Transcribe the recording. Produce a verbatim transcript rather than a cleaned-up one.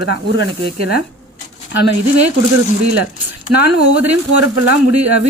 தான் ஊறுகாய் அன்னைக்கு வைக்கல. ஆனால் இதுவே கொடுக்கறதுக்கு முடியல. நானும் ஒவ்வொருத்தரையும் போகிறப்பெல்லாம் முடி.